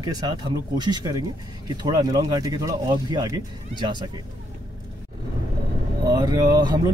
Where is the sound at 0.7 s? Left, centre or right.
Centre.